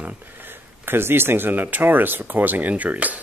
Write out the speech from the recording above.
Because these things are notorious for causing injuries.